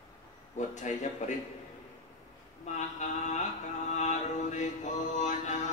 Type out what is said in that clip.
บทชัยปริตร Mahākāruṇiko